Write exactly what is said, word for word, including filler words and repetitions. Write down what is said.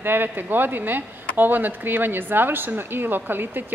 Devete godine ovo natkrivanje završeno i lokalitet je